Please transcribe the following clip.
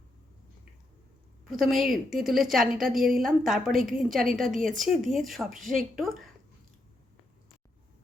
প্রথমে এই তেঁতুলের চাটনিটা দিয়ে দিলাম, তারপরে গ্রিন চাটনিটা দিয়েছি, দিয়ে সবশেষে একটু।